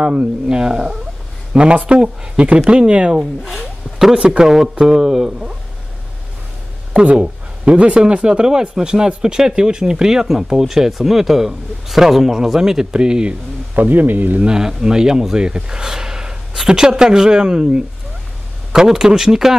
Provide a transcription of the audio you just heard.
На мосту и крепление тросика вот кузову. И вот здесь он, если отрывается, начинает стучать, и очень неприятно получается. Но это сразу можно заметить при подъеме или на яму заехать. Стучат также колодки ручника.